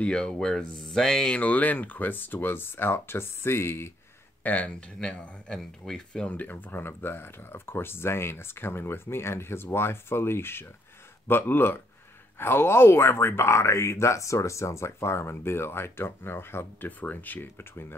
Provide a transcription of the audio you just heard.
Where Zane Lindquist was out to sea, and we filmed it in front of that. Of course, Zane is coming with me and his wife, Felicia. But look, hello, everybody. That sort of sounds like Fireman Bill. I don't know how to differentiate between their